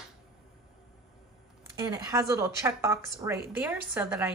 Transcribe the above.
And it has a little checkbox right there so that I